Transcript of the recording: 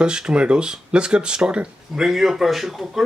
Fresh tomatoes. Let's get started. Bring your pressure cooker.